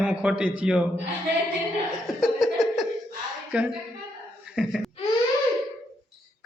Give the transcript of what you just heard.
હું ખોટી થયો.